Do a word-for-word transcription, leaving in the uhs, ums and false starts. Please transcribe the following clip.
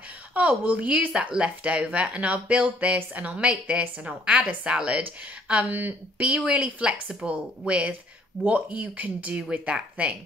Oh, we'll use that leftover and I'll build this and I'll make this and I'll add a salad. Um, be really flexible with what you can do with that thing.